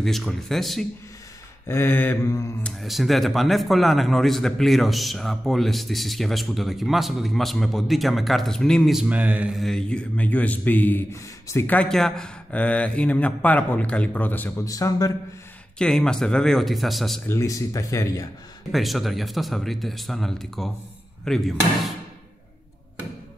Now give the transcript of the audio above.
Δύσκολη θέση. Συνδέεται πανεύκολα, αναγνωρίζεται πλήρως από όλες τις συσκευές που το δοκιμάσαμε. Το δοκιμάσαμε με ποντίκια, με κάρτες μνήμης, με USB στικάκια. Είναι μια πάρα πολύ καλή πρόταση από τη Sandberg και είμαστε βέβαιοι ότι θα σας λύσει τα χέρια. Περισσότερα γι' αυτό θα βρείτε στο αναλυτικό review μας.